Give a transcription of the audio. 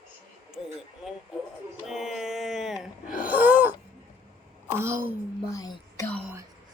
เปิดมันออกมา Oh my god.